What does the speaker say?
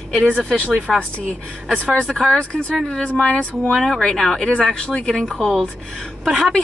It is officially frosty. As far as the car is concerned, it is -1 out right now. It is actually getting cold. But happy